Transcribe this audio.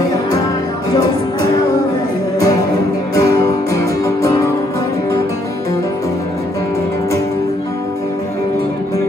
High on your flower bed.